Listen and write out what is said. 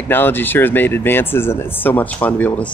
Technology sure has made advances, and it's so much fun to be able to